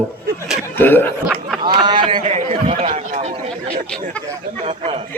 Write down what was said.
तर.